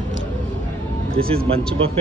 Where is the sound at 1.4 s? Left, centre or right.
Right.